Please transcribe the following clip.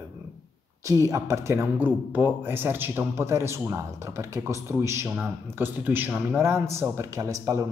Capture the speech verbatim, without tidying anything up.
Chi appartiene a un gruppo esercita un potere su un altro perché costruisce una, costituisce una minoranza o perché ha alle spalle un